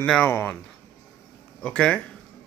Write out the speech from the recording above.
Now on. Okay?